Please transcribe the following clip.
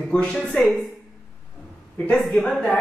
The question says, it is given that